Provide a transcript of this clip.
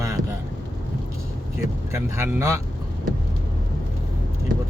ากอะ เก็บกันทันเนาะ ที่บ่